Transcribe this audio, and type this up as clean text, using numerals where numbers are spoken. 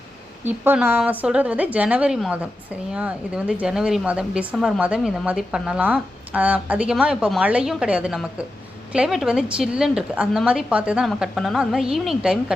இப்போ நான் சொல்கிறது வந்து ஜனவரி மாதம், சரியா? இது வந்து ஜனவரி மாதம், டிசம்பர் மாதம் இந்த மாதிரி பண்ணலாம். அதிகமாக இப்போ மழையும் கிடையாது நமக்கு, கிளைமேட் வந்து சில்லுன்னு இருக்குது. அந்த மாதிரி பார்த்து தான் நம்ம கட் பண்ணணும். அந்த மாதிரி evening time cut.